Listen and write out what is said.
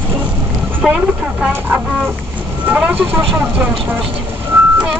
Stajemy tutaj, aby wyrazić naszą wdzięczność. Tym,